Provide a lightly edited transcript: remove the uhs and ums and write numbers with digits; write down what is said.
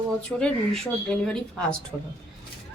বছরের মিশোর delivery first হলো।